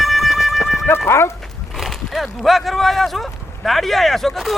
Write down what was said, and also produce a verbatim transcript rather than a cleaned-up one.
એ ભાગ. એ દુહા કરવા આયા છો, દાડી આયા છો કે?